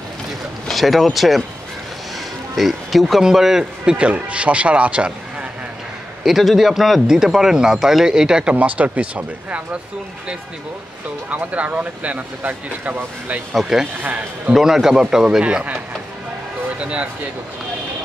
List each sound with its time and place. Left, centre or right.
0.7 s speech: centre
2.5 s a man's voice: centre
6.2 s a man's voice: centre
8.5 s speech: right
11.2 s speech: right
13.6 s a man's voice: centre
16.8 s speech: centre